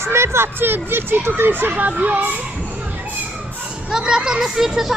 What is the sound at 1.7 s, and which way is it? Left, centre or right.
Speech, right.